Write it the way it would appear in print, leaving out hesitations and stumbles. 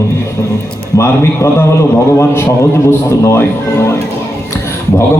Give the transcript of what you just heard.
মার্মিক কথা হলো, ভগবান সহজ বস্তু নয়। ভগবান।